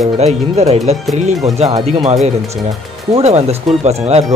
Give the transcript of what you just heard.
விட இந்த ரைடில் த்ரில்லிங் கொஞ்சம் அதிகமாகவே இருந்துச்சுங்க. கூட வந்த ஸ்கூல் பசங்களாம்.